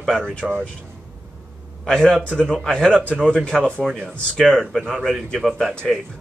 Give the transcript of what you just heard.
Battery charged. I head up to Northern California, scared but not ready to give up that tape.